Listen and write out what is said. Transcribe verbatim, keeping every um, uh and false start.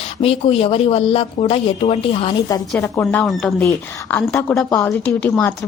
మీకు ఎవరి వల్ల కూడా ఎటువంటి హాని దరిచేరకుండా ఉంటుంది. అంతా కూడా పాజిటివిటీ మాత్రమే.